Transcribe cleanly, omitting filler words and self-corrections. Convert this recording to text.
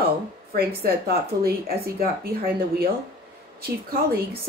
Frank said thoughtfully as he got behind the wheel. Chief Colleague